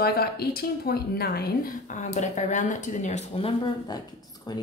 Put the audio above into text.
I got 18.9, but if I round that to the nearest whole number, that's going to